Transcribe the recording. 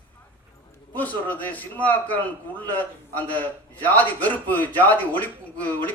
இப்போ சொல்கிறது சினிமாக்காரனுக்குள்ள அந்த ஜாதி வெறுப்பு, ஜாதி ஒழிப்பு.